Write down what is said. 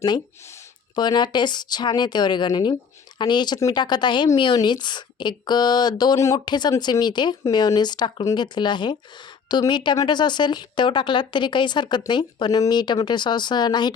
नाही, पण टेस्ट छान येते ओरेगानोनी. आणि याच्यात मी टाकत आहे मेयोनीज. एक 2 मोठे चमचे मी इथे मेयोनीज टाकून घेतलेलं आहे. तुम्ही टमॅटो सॉस असेल तेव्हा टाकलात तरी काहीच हरकत नाही, पण मी टमॅटो सॉस नाही.